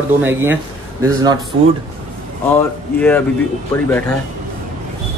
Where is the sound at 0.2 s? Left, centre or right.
Centre.